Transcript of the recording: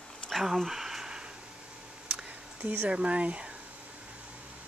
These are my